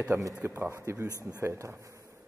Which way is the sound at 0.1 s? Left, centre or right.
Right.